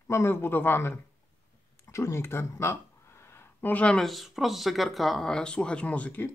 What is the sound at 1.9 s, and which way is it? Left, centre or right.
Speech, left.